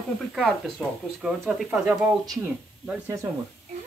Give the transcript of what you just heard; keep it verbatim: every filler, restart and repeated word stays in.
Complicado, pessoal, porque os cantos vai ter que fazer a voltinha. Dá licença, meu amor.